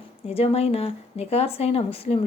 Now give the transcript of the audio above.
నిజమైన నిఖార్సైన ముస్లింలు.